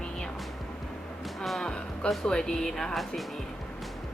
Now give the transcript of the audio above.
นี้เหรอ ก็สวยดีนะคะสีนี้